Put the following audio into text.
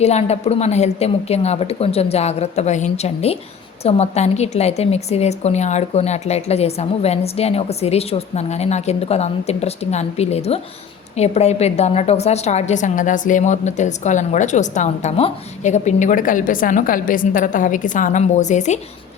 ఇలాంటప్పుడు మన హెల్తే ముఖ్యం కాబట్టి కొంచెం జాగ్రత్త వహించండి. సో మొత్తానికి ఇట్లా అయితే మిక్సీ వేసుకొని ఆడుకొని అట్లా ఇట్లా చేసాము. వెన్స్డే అని ఒక సిరీస్ చూస్తున్నాను కానీ నాకు ఎందుకు అది అంత ఇంట్రెస్టింగ్గా అనిపించలేదు. ఎప్పుడైపోద్ది అన్నట్టు ఒకసారి స్టార్ట్ చేసాం కదా, అసలు ఏమవుతుందో తెలుసుకోవాలని కూడా చూస్తూ ఉంటాము. ఇక పిండి కూడా కలిపేసాను. కలిపేసిన తర్వాత హవికి స్నానం పోసేసి.